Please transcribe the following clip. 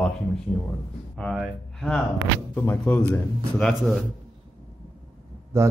Washing machine works. I have put my clothes in, so that